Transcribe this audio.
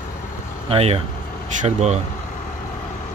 Aí, ó. Show de bola.